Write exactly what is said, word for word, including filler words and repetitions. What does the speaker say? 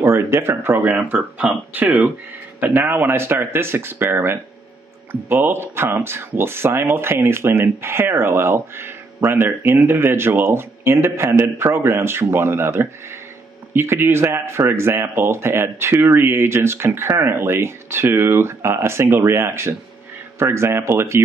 Or a different program for pump two. But now when I start this experiment, both pumps will simultaneously and in parallel run their individual independent programs from one another. You could use that, for example, to add two reagents concurrently to uh, a single reaction. For example, if you